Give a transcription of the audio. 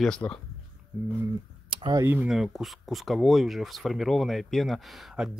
Веслах, а именно кусковой, уже сформированная пена.